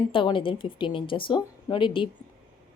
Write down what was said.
ತೊಗೊಂಡಿದ್ದೀನಿ 15 ಇಂಚಸ್ಸು. ನೋಡಿ, ಡೀಪ್.